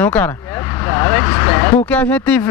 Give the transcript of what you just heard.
Não, cara. Não, a gente espera. Porque a gente